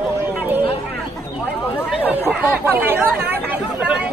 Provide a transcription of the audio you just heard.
ถ่ายรูปเลยถ่ายรูปเลย